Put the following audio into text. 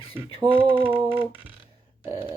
Çok.